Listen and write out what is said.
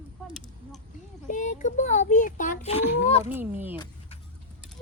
แม่คือบ่เอาพี่ตัก บ่มีมีด